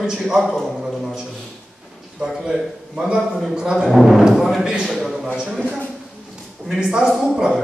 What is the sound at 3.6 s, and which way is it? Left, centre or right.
Speech, centre.